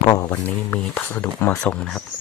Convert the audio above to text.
ก็วันนี้มีพัสดุมาส่งนะครับ